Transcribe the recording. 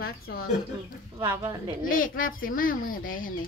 หลักสอง ว่าเล่น เลขลับสิมามื้อใดหั่นนี่